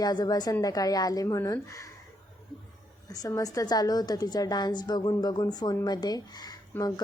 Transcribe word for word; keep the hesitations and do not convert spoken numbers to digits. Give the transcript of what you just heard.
आजोबा संध्याकाळी आले म्हणून. असं मस्त चालू होतं तिचा डान्स बघून बघून फोनमध्ये. मग.